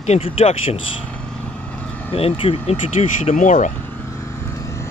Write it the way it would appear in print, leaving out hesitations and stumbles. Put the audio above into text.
Introductions. I'm gonna introduce you to Mora.